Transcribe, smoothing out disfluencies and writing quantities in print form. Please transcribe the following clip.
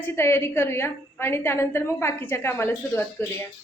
तयारी करूया आणि त्यानंतर मग बाकीच्या कामाला सुरुवात करूया.